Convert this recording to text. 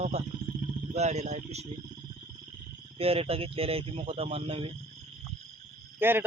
हो का, गाडीला आहे पिशवी. कॅरेटा घेतलेली आहे ती मुकदमा नवी कॅरेट.